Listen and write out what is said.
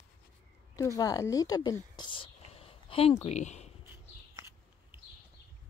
Du var a little bit hungry.